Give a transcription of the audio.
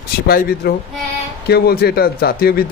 সিপাহী বিদ্রোহ, কেউ বলছে এটা জাতীয় বিদ্রোহ।